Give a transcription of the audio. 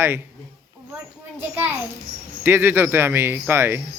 काय? व्हॉट म्हणजे काय? तेच विचारतोय आम्ही, काय?